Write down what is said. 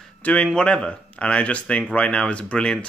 doing whatever. And I just think right now is a brilliant